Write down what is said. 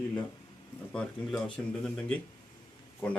ഇല്ല. അപ്പോൾ ആർക്കെങ്കിലും ആവശ്യമുണ്ടെന്നുണ്ടെങ്കിൽ.